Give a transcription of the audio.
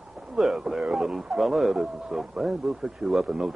There, there, little fella. It isn't so bad. We'll fix you up in no